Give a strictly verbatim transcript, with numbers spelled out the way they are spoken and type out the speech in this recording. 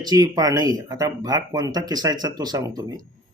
पानही, आता भाग कोणता किसायचा तो सांगतो मी.